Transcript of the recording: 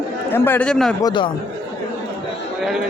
ఏం బా, ఎట చెప్పినావు పోతు?